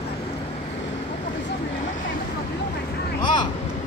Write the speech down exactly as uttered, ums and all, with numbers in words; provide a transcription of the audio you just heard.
ผมก็ไปส่งเลยมันใจมันเขาไปลงไปค่าย อ๋อ